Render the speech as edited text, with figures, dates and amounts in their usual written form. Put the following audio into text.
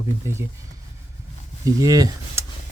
인데 이게.